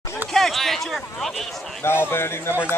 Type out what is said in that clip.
Catch, pitcher. Now batting number 9.